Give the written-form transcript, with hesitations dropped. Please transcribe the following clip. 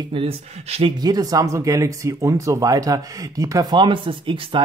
Ist, schlägt jedes Samsung Galaxy und so weiter. Die Performance des X-Style.